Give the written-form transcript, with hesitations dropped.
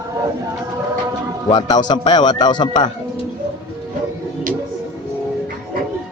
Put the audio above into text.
1,000 pa yan, 1,000 pa.